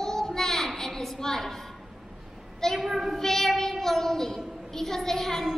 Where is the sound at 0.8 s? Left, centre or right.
Centre.